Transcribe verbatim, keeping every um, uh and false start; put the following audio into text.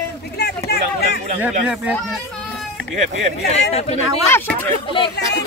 Bigla, bigla. Kulang, kulang, kulang, kulang. Ihep, ihep, ihep. Balik.